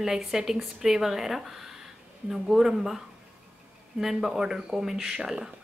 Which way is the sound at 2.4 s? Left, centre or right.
Centre.